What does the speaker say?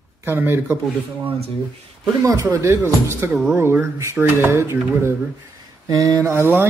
Kind of made a couple of different lines here. Pretty much what I did was I just took a ruler, straight edge or whatever, and I lined